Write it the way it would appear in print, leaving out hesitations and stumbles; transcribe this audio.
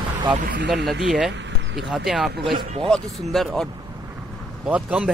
काफ़ी सुंदर नदी है, दिखाते हैं आपको गाइस, बहुत ही सुंदर और बहुत कम।